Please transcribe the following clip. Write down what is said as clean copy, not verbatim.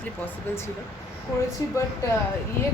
Possible ছিল। করেছি, but ইয়ে।